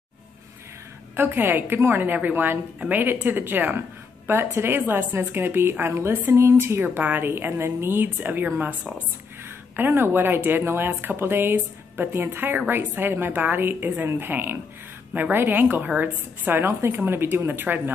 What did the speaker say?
Okay, good morning everyone. I made it to the gym, but today's lesson is going to be on listening to your body and the needs of your muscles. I don't know what I did in the last couple days, but the entire right side of my body is in pain. My right ankle hurts, so I don't think I'm going to be doing the treadmill.